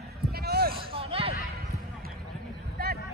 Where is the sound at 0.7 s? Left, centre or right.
Right.